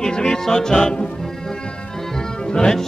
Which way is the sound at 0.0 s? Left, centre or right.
Centre.